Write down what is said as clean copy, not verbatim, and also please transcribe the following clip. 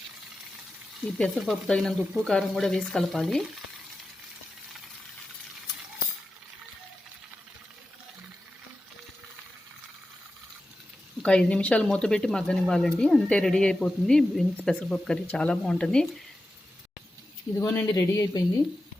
ఈ పెసరపప్పు తగినంత ఉప్పు కారం కూడా వేసి కలపాలి. ఒక 5 నిమిషాలు మూత పెట్టి మగ్గనివ్వాలండి. అంతే, రెడీ అయిపోతుంది బీన్స్ పెసరపప్పు కర్రీ. చాలా బాగుంటుంది. ఇదిగోనండి, రెడీ అయిపోయింది.